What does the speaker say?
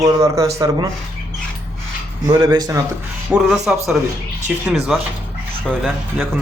Bu arada arkadaşlar bunu böyle besleme yaptık. Burada da sapsarı bir çiftimiz var. Şöyle yakın.